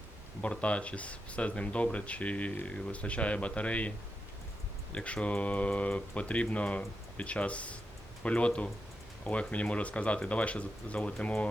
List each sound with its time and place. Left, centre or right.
0.4 s speech: left